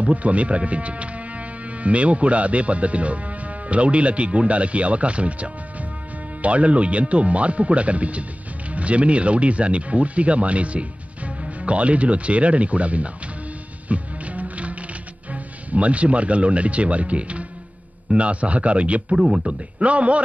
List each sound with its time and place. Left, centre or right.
0.0 s speech: right
13.8 s music: right
15.3 s speech: right